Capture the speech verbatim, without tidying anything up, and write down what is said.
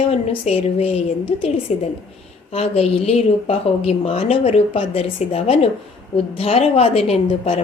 ಸೇರುವೆ ಎಂದು ತಿಳಿಸಿದನು. ಆಗ ಇಲಿ ರೂಪ ಹೋಗಿ ಮಾನವ ರೂಪ ಧರಿಸಿದ ಅವನು ಉದ್ಧಾರವಾದನೆಂದು ಪರಮ.